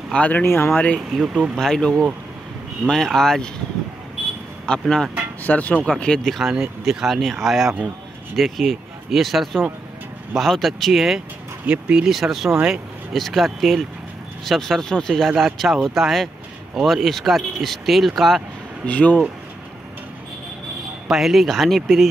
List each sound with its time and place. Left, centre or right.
0.1 s speech: centre
1.1 s speech: centre
1.6 s speech: centre
4.6 s speech: centre
5.4 s speech: left
5.9 s speech: centre
18.9 s speech: centre
21.1 s speech: centre